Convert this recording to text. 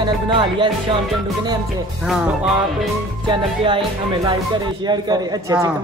Channel बना लिया है ज़ीशान पेंडू के नेम से। हाँ। तो आप चैनल पे आए, हमें लाइक करें, शेयर करें, अच्छे अच्छे।